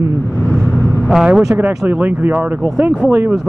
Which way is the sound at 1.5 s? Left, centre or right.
Right.